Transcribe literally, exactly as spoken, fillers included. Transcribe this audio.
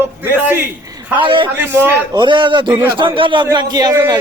Messi. আরে খালি মদ। ওরে ধনুষ্টঙ্কার রোগ না কি আছে না?